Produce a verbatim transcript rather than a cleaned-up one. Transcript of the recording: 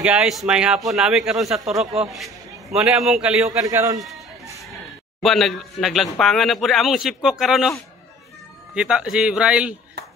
Guys, may hapon nami karon sa Turok oh. Mo na among kalihukan karon. Ba nag naglagpangan na pud among ship cook karon oh. Si, si Braille.